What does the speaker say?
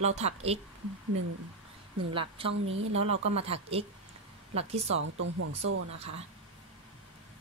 เราถัก x 1 หลักช่องนี้แล้วเราก็มาถัก x หลักที่2ตรงห่วงโซ่นะคะ